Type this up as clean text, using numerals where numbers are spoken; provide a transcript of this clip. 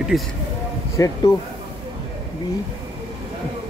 It is said to be.